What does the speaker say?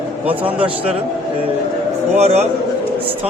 Vatandaşların fuara stand